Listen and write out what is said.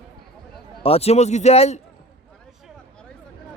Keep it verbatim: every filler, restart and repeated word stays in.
Açımız güzel.